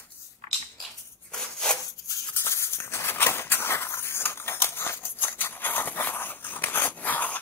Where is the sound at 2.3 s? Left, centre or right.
Left.